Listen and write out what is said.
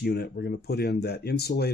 Unit, we're going to put in that insulator.